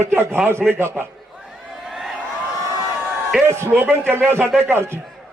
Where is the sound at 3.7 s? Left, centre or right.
Right.